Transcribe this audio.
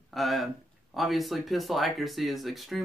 Obviously, pistol accuracy is extremely